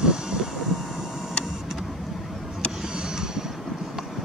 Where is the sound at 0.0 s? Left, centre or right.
Centre.